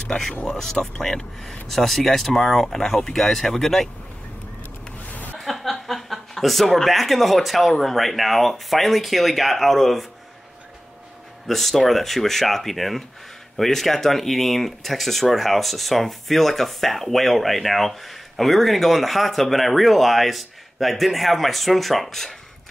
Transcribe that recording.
Special stuff planned. So I'll see you guys tomorrow, and I hope you guys have a good night. So we're back in the hotel room right now. Finally, Kaylee got out of the store that she was shopping in. And we just got done eating Texas Roadhouse, so I feel like a fat whale right now. And we were going to go in the hot tub, and I realized that I didn't have my swim trunks.